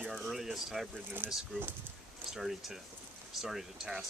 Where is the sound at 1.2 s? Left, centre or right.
Right.